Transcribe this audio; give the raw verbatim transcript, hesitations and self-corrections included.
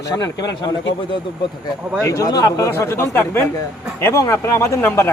সামনে ক্যামেরার সামনে। অনেক অবৈধ দ্রব্য থাকে। এই জন্য আপনারা সচেতন থাকবেন এবং আপনারা আমাদের নাম্বার।